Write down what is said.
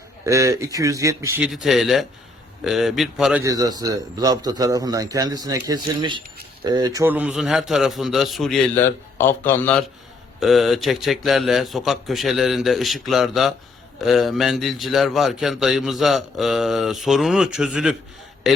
277 TL bir para cezası zabıta tarafından kendisine kesilmiş. Çorlu'muzun her tarafında Suriyeliler, Afganlar, çekçeklerle sokak köşelerinde, ışıklarda mendilciler varken dayımıza sorunu çözülüp